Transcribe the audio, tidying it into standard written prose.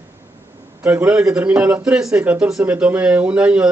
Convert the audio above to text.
Calcular que terminé a los 13, 14 me tomé un año.